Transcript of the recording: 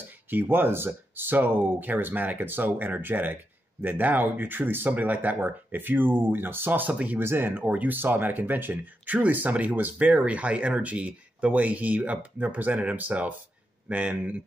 He was so charismatic and so energetic that now you're truly somebody like that where if you saw something he was in or you saw him at a convention, truly somebody who was very high energy the way he presented himself. And